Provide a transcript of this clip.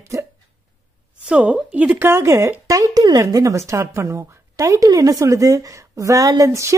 So இதுக்காக டைட்டில்ல இருந்து நம்ம ஸ்டார்ட் பண்ணுவோம். டைட்டில் என்ன சொல்லுது? வேலன்ஸ்.